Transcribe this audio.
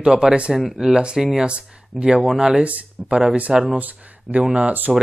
Aparecen las líneas diagonales para avisarnos de una.